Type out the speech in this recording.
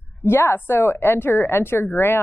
Yeah, so enter Graham.